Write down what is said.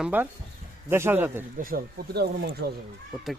Number দেশাল জাতের। দেশাল, প্রতিটা কোনো মাংস আছে। প্রত্যেক।